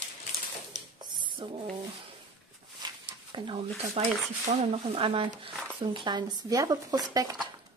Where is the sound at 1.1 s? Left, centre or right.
Right.